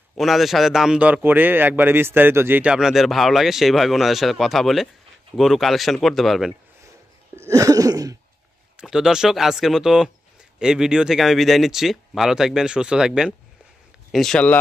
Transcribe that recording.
ওনাদের সাথে দাম দর করে একবারে বিস্তারিত যেটা আপনাদের ভালো লাগে সেইভাবে ওনাদের সাথে কথা বলে গরু কালেকশন করতে পারবেন। তো দর্শক, আজকের মতো এই ভিডিও থেকে আমি বিদায় নিচ্ছি। ভালো থাকবেন, সুস্থ থাকবেন ইনশাল্লাহ।